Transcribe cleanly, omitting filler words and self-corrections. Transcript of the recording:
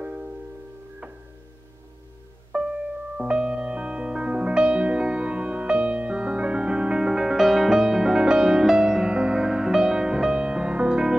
(no speech)